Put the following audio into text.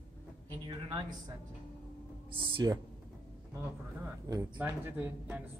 En iyi ürün hangisi sence? Siyah. Monopro değil mi? Evet. Bence de yani.